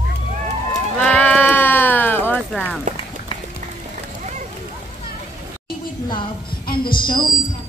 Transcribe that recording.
Wow, awesome. With love, and the show is happening.